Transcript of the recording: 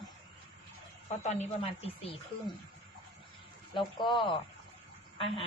เพราะตอนนี้ประมาณตี 4:30แล้วก็ อาหาร